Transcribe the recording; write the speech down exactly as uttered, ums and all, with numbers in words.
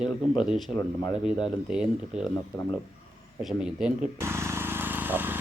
ക്കും പ്രതീക്ഷകളുണ്ട്. മഴ പെയ്താലും തേൻ കിട്ടുകയില്ലെന്നൊക്കെ നമ്മൾ വിഷമിക്കും. തേൻ കിട്ടും.